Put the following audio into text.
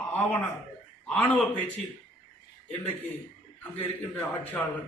ஆணவ பேச்சில் இன்றைக்கு அங்கே இருக்கின்ற ஆட்சியாளர்கள்.